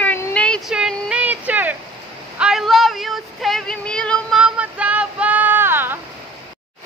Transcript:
Nature, nature. I love you, Stevie Milo Mama Daba.